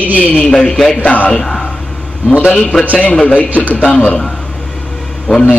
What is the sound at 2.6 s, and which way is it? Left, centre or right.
Speech, left.